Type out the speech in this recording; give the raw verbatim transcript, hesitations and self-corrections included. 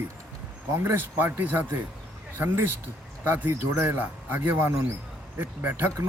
Congress party સાથે સંનિષ્ઠતાથી જોડાયેલા આગેવાનોની એક બેઠકનું.